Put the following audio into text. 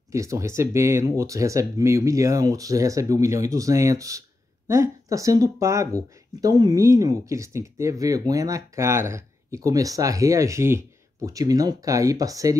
Que eles estão recebendo, outros recebem meio milhão, outros recebem 1.200.000, né? Está sendo pago. Então o mínimo que eles têm que ter é vergonha na cara e começar a reagir para o time não cair para a Série.